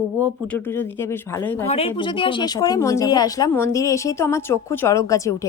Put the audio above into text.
বুবুও পুজো টুজো দিতে বেশ ভালোই বাসে। ঘরের পুজো দেওয়া শেষ করে মন্দিরে আসলাম। মন্দিরে এসেই তো আমার চক্ষু চড়ক গাছে উঠে।